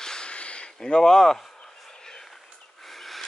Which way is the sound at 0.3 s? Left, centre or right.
Left.